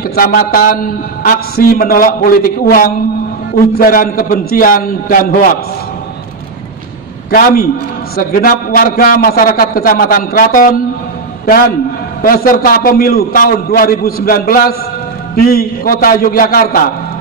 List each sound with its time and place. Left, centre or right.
0.1 s a man's voice: left
7.2 s a man's voice: left
12.2 s a man's voice: left